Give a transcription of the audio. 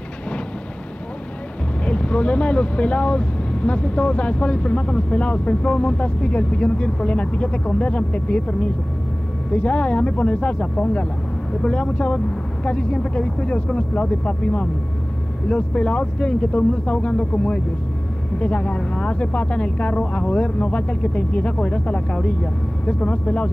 El problema de los pelados, más que todo, ¿sabes cuál es el problema con los pelados? Por ejemplo, vos montas pillo, el pillo no tiene problema, el pillo te conversa, te pide permiso. Te dice, ah, déjame poner salsa, póngala. El problema casi siempre que he visto yo es con los pelados de papi y mami. Los pelados creen que todo el mundo está jugando como ellos. Entonces agarrarse pata en el carro a joder, no falta el que te empieza a coger hasta la cabrilla. Entonces con los pelados.